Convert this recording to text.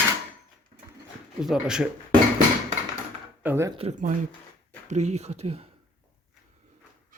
Зараз ще електрик має приїхати.